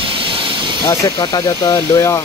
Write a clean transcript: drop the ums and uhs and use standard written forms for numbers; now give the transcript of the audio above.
ऐसे काटा जाता है लोहा।